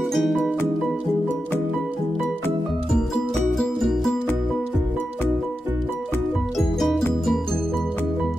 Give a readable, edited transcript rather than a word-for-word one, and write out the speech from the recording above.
(no speech)